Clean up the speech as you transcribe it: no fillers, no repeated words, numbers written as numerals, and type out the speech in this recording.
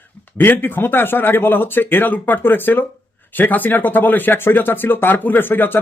BNP ক্ষমতায় আসার আগে বলা হচ্ছে এরা লুটপাট করেছিল, শেখ হাসিনার কথা বলে সে এক স্বৈরাচার ছিল, তার পূর্বে স্বৈরাচার।